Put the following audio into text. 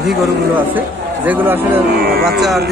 গরুগুলো আছে, যেগুলো আসলে বাচ্চা।